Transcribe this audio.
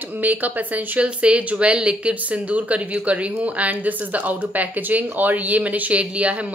Makeup essential से jewel liquid सिंदूर का review कर रही हूँ and this is the outer packaging और ये मैंने शेड लिया है।